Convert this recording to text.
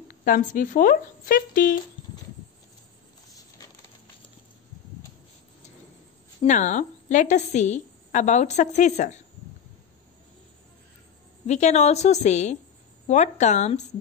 Comes before 50. Now let us see about successor. We can also say what comes